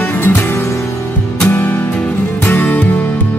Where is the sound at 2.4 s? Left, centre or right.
Left.